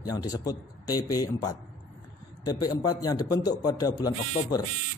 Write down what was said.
Yang disebut TP4. TP4 yang dibentuk pada bulan Oktober.